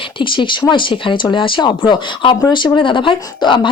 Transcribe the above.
ঠিক সেই সময় সেখানে চলে আসে অভ্র। অভ্র এসে বলে, দাদা ভাই, তো।